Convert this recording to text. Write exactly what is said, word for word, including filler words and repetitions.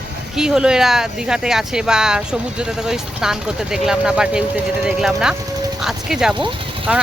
কি হলো, এরা দীঘাতে আছে বা সমুদ্রতে তো স্নান করতে দেখলাম না বা ঢেউতে যেতে দেখলাম না। আজকে যাব, কারণ।